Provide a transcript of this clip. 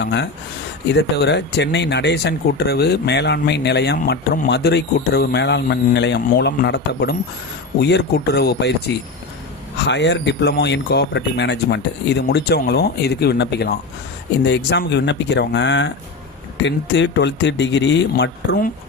இதை தவிர சென்னை நடேசன் கூட்டுறவு மேலாண்மை நிலையம் மற்றும் மதுரை கூட்டுறவு மேலாண்மை நிலையம் மூலம் நடத்தப்படும் உயர் கூட்டுறவு பயிற்சி, Higher Diploma in Cooperative Management, இது முடித்தவங்களும் இதுக்கு விண்ணப்பிக்கலாம். இந்த எக்ஸாமுக்கு விண்ணப்பிக்கிறவங்க 10th, 12th, degree மற்றும்